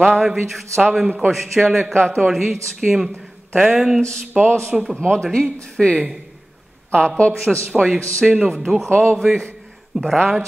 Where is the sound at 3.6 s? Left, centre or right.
Centre.